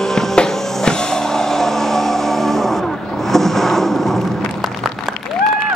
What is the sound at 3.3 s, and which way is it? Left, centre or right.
Boat, centre.